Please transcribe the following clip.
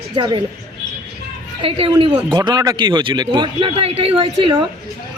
যাবে না, এটাই উনি বলছেন। ঘটনাটা কি হয়েছিল একটু? ঘটনাটা এটাই হয়েছিল।